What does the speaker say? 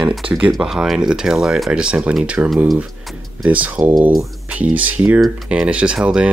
And to get behind the taillight, I just simply need to remove this whole piece here, and it's just held in.